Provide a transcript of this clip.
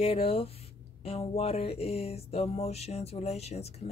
Scared of, and water is the emotions, relations,